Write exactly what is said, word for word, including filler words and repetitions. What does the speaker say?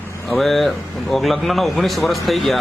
હવે લગ્નના ઓગણીસ વર્ષ થઈ ગયા.